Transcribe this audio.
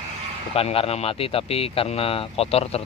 Bukan karena mati, tapi karena kotor.